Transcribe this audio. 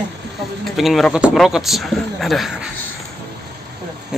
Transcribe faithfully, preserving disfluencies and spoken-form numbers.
Kepingin merokok merokok. Ada.